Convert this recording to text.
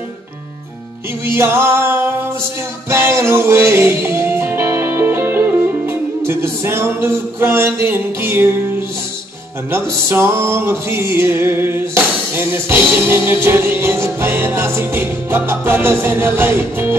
Here we are, still banging away to the sound of grinding gears. Another song appears, and the station in New Jersey is playing our CD, but my brothers in LA.